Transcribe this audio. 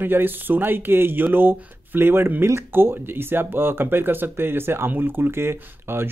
जा रही सोनाई के yellow flavoured milk को। इसे आप कंपेयर कर सकते हैं जैसे अमूल कूल के।